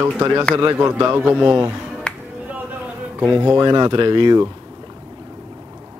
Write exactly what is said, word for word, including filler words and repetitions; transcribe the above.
Me gustaría ser recordado como, como un joven atrevido.